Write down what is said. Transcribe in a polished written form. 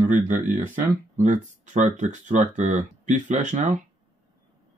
Read the ESN. Let's try to extract the pflash now.